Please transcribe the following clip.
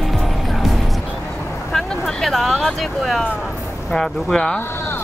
방금 밖에 나와가지고요. 야, 누구야?